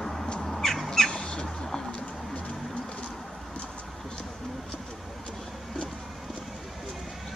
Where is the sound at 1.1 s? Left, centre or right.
Left.